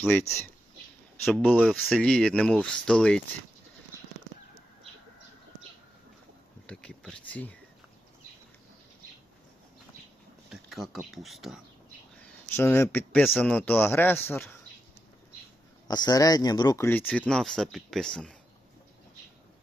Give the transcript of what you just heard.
Теплиці. Щоб було в селі, немов в столиці. Такі перці. Така капуста. Що не підписано, то агресор. А середня, брокколі цвітна, все підписано.